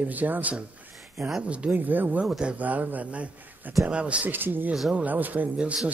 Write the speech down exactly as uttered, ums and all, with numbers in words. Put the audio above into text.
Johnson. And I was doing very well with that violin. By the time I was sixteen years old, I was playing Milton.